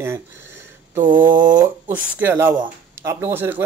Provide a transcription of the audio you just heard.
हैं। तो उसके अलावा आप लोगों से रिक्वेस्ट।